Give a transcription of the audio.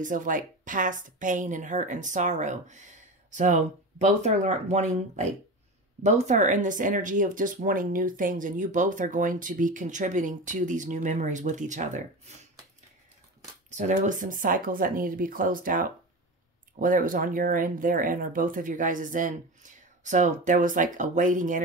Of like past pain and hurt and sorrow. So both are wanting, like, both are in this energy of just wanting new things, and you both are going to be contributing to these new memories with each other. So there was some cycles that needed to be closed out, whether it was on your end, their end, or both of your guys' end. So there was like a waiting energy.